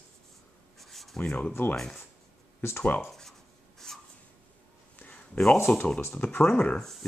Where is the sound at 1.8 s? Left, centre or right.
Centre.